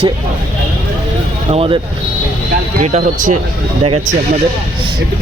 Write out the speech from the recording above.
আমাদের এটা হচ্ছে, দেখাচ্ছি আপনাদের।